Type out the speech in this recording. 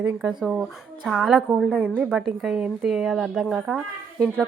ఇంకా సో చాలా కోల్డ్ అయింది. బట్ ఇంకా ఏం చేయాలో అర్థం కాక ఇంట్లో.